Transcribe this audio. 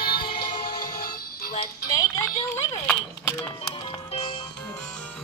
Let's make a delivery.